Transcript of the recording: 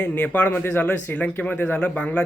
नेपाळमध्ये झालं, श्रीलंकेमध्ये झालं, बांगलादेश.